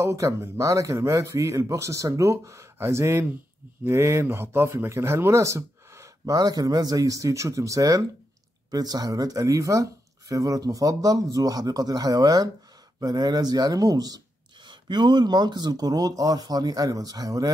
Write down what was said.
وكمل. معانا كلمات في ال box الصندوق عايزين نحطها في مكانها المناسب. معانا كلمات زي statue تمثال، pets حيوانات أليفة، favorite مفضل، zoo حديقة الحيوان، bananas يعني موز. بيقول monkeys القرود are funny animals حيوانات.